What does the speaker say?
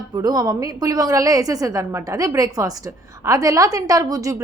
అప్పుడు మా మమ్మీ పులి బొంగరాలే వేసేసేది అనమాట. అదే బ్రేక్ఫాస్ట్. అది ఎలా తింటారు బుజ్జు?